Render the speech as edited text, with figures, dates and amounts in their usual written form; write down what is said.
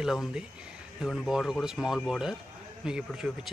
ఇలా ఉంది. ఇదిగోండి బార్డర్ కూడా స్మాల్ బార్డర్ మీకు ఇప్పుడు చూపించే.